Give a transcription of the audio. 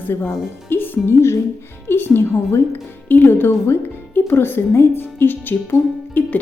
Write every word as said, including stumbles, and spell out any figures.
Називали і сніжень, і сніговик, і льодовик, і просинець, і щипун, і.